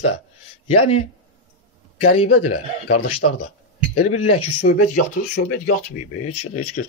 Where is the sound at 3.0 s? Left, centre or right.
Left.